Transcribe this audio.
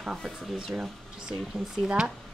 Prophets of Israel, just so you can see that.